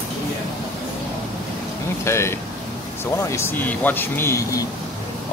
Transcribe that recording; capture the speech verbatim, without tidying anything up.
Okay, so why don't you see, watch me eat.